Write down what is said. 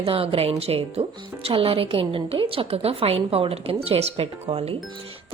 Grind చేయొద్దు. చల్లారాక ఏంటంటే చక్కగా ఫైన్ పౌడర్ కింద చేసి పెట్టుకోవాలి.